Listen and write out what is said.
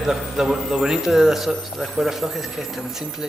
Lo bonito de la cuerda floja es que es tan simple.